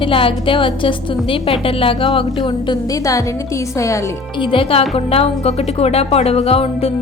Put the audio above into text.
లాగితే వచ్చేస్తుంది. పెటల్లాగా ఒకటి ఉంటుంది, దానిని తీసేయాలి. ఇదే కాకుండా ఇంకొకటి కూడా పొడవుగా ఉంటుంది.